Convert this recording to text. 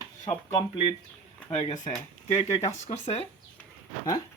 সব কমপ্লিট হয়ে গেছে। কে কে কাজ করছে? হ্যাঁ।